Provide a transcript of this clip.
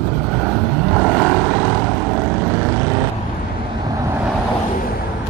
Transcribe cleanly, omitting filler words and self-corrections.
(no speech)